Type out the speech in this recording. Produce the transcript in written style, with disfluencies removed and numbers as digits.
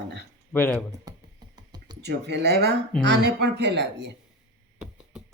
બરાબર. જો ફેલાવ્યા, આને પણ ફેલાવીએ.